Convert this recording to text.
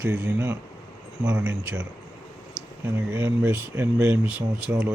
తేదీన మరణించారు. ఆయనకి 88 సంవత్సరాలు.